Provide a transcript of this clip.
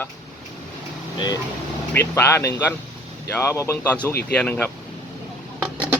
นี่ ปิดฝาหนึ่งก่อน เดี๋ยวมาเบิ่งตอนสุกอีกเทียหนึ่งครับ